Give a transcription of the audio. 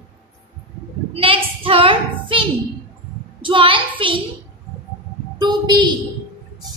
Next third fin. Join fin to B.